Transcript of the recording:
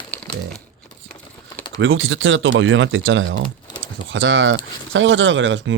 네. 그 외국 디저트가 또 막 유행할 때 있잖아요. 그래서 과자, 쌀과자라 그래가지고.